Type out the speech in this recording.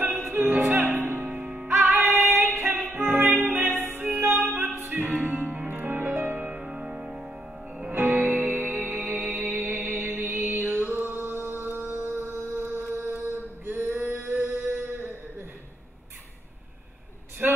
Conclusion I can bring this number to. When you're good to